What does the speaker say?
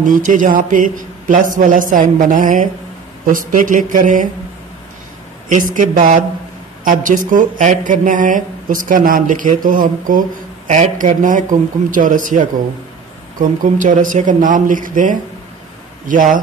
नीचे जहाँ पे प्लस वाला साइन बना है उस पर क्लिक करें। इसके बाद अब जिसको ऐड करना है उसका नाम लिखें। तो हमको ऐड करना है कुमकुम चौरसिया को। कुमकुम चौरसिया का नाम लिख दें या।